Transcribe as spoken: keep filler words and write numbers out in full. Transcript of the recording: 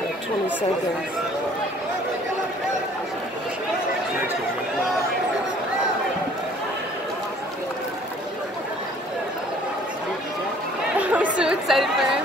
Like twenty seconds. I'm so excited for him.